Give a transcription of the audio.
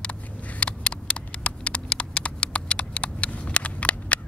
(no speech)